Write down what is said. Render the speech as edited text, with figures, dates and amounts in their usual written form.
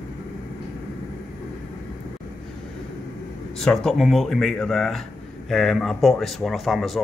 So I've got my multimeter there. I bought this one off Amazon.